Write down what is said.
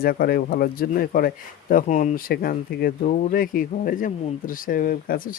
যা করে ভালোর জন্যই করে। তখন সেখান থেকে দৌড়ে কী করে যে মন্ত্রী সাহেবের কাছে।